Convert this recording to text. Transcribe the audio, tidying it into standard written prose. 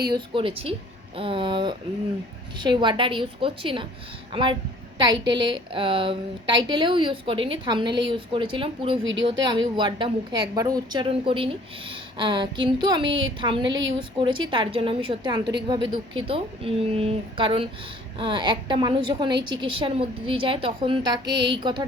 Use করেছি, সেই ওয়ার্ডটা আর ইউজ করছি না। আমার টাইটেলেও ইউজ করিনি, থাম্বনেলে ইউজ করেছিলাম। পুরো ভিডিওতে আমি ওয়ার্ডটা মুখে একবারও উচ্চারণ করিনি, কিন্তু আমি থাম্বনেলে ইউজ করেছি। তার জন্য আমি সত্যি আন্তরিকভাবে দুঃখিত। কারণ একটা মানুষ যখন এই চিকিৎসার মধ্যে দিয়ে যায় তখন তাকে এই কথা।